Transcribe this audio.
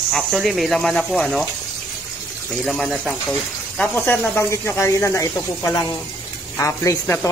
Actually, may laman na po, ano? May laman na siyang coins. Tapos sir, nabanggit nyo kanina na ito po palang place na to.